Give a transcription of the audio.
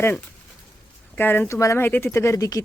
कारण तुम्हाला माहिती आहे तिथं गर्दी किती.